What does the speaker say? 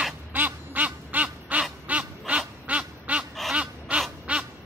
(no speech)